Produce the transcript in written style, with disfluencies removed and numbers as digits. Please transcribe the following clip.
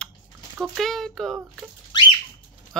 كوكيكو.